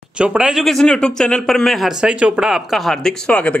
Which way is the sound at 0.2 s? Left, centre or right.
Centre.